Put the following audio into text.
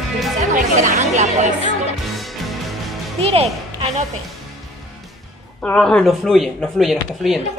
Quisiera conocer a Ancla, pues. Direct, anote. No fluye, no fluye, no está fluyendo.